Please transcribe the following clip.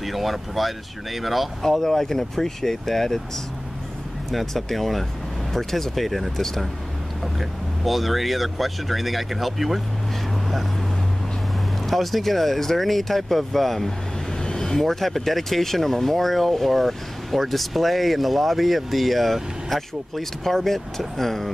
You don't want to provide us your name at all? Although I can appreciate that, it's not something I want to participate in at this time. Okay. Well, are there any other questions or anything I can help you with? I was thinking, is there any type of more type of dedication or memorial or display in the lobby of the actual police department?